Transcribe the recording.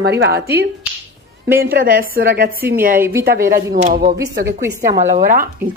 Arrivati. Mentre adesso, ragazzi miei, vita vera di nuovo, visto che qui stiamo a lavorare in